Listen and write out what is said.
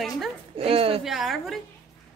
Ainda. A gente foi ver a árvore.